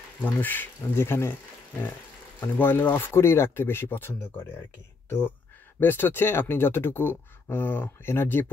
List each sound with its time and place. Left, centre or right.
0.2 s speech: left
2.4 s speech: left
5.8 s speech: left